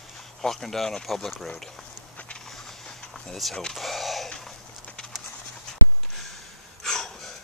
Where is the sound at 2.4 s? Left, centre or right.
Centre.